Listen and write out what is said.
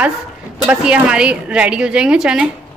तो बस ये हमारी रेडी हो जाएंगे चने।